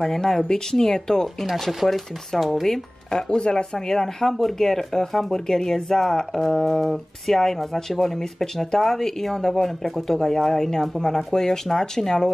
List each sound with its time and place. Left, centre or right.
0.0 s speech: centre
1.7 s speech: centre
2.7 s speech: centre
3.3 s speech: left
3.7 s speech: centre
4.3 s speech: centre
4.6 s speech: centre
6.8 s speech: centre
7.3 s speech: centre